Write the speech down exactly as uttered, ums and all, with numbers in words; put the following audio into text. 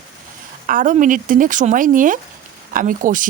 আরও মিনিট তিনেক সময় নিয়ে আমি কষিয়ে।